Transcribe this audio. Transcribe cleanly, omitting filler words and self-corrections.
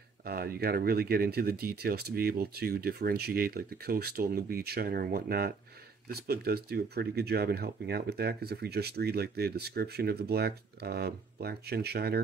You got to really get into the details to be able to differentiate like the coastal and the weed shiner and whatnot. This book does do a pretty good job in helping out with that, because if we just read like the description of the blackchin shiner,